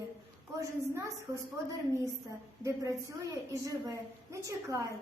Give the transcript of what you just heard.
Кожен з нас господар міста, де працює і живе. Не чекай.